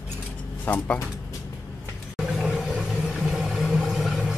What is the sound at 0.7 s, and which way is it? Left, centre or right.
Speech, left.